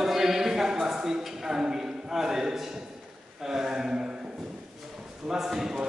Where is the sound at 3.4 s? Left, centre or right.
Centre.